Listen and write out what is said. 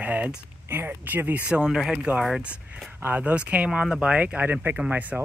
Heads here, Givi cylinder head guards. Those came on the bike. I didn't pick them myself.